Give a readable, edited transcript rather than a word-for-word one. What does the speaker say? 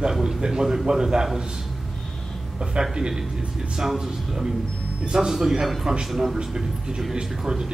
Whether that was affecting it. It sounds as, I mean, it sounds as though you haven't crunched the numbers, but did you at least record the